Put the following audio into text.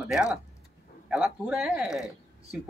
Dela, ela altura é 50.